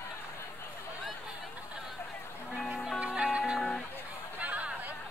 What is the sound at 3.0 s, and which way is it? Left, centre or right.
Music, centre.